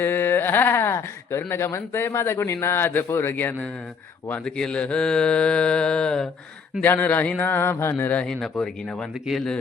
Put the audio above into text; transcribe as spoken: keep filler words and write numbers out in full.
आ, करू नका म्हणतंय माझा कोणी नाद, पोरग्यान वांद केलं. ध्यान राहीना भान राहीना, पोरगीनं वांद केलं.